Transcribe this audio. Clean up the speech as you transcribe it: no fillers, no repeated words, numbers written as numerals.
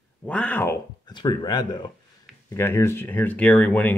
Wow, that's pretty rad though. You got here's Gary winning.